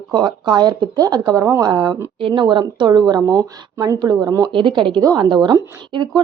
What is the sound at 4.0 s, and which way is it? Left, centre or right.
Speech, right.